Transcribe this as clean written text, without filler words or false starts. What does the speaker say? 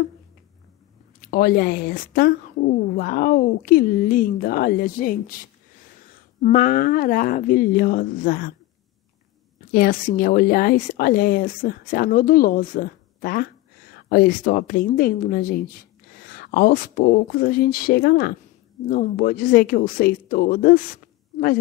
Olha esta. Uau, que linda! Olha, gente. Maravilhosa. É assim, é olhar e... Olha essa, essa é a nodulosa, tá? Olha, eu estou aprendendo, né, gente? Aos poucos a gente chega lá. Não vou dizer que eu sei todas, mas